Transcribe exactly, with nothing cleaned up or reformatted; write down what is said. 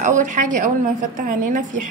أول حاجة أول ما نفتح عينينا في.